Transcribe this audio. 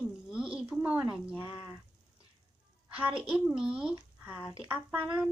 Ini Ibu mau nanya. Hari ini hari apa,